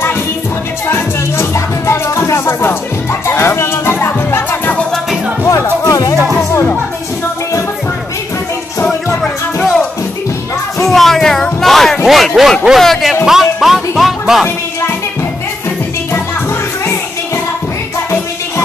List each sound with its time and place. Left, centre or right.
0.8 s music: left
5.9 s music: left
8.8 s music: centre
10.8 s music: centre
12.0 s speech: centre
12.7 s music: centre